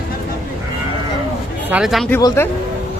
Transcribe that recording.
সাড়ে চামঠি বলতে?